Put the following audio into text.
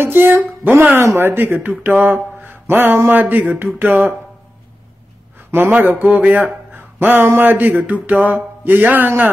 Jiëŋ, bä mama dïk atuk tɔ, mama dïk atuk tɔ. Mama ke kok ya, mama dïk atuk tɔ, ye ya ŋa?